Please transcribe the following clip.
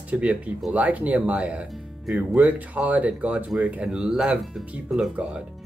To be a people like Nehemiah, who worked hard at God's work and loved the people of God.